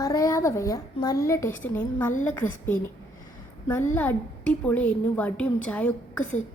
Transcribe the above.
പറയാതെ വയ്യ, നല്ല ടേസ്റ്റ് ഉണ്ടായിരുന്നു, നല്ല ക്രിസ്പിനി, നല്ല അടിപൊളിയായിരുന്നു. വടിയും ചായയും ഒക്കെ.